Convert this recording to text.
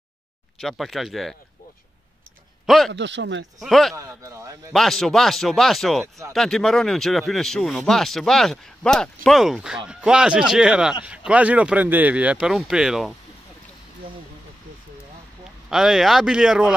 Ciappa il calghè. Addosso a me. Basso, basso, basso. Tanto i marroni non ce l'ha più nessuno. Basso, basso, basso. Pum! Quasi c'era, quasi lo prendevi, per un pelo. Allora, abili e arruolati.